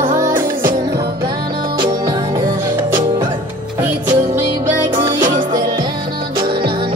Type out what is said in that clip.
Heart is in Havana, ooh, na, na. He took me back to East Atlanta, na, na.